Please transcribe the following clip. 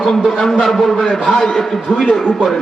তখন দোকানদার বলবে, ভাই একটু ধুইলে উপরে।